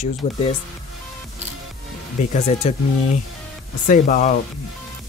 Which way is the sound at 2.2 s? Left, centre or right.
Left.